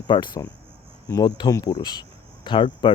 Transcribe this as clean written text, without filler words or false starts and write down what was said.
Person মধ্যম পুরুষ, third.